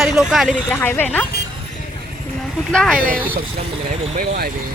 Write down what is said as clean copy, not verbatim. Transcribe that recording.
सारी लोक आले तिथे. हायवे आहे ना? कुठला हायवे? परशुराम मंदिर आहे, मुंबई गोवा हायवे.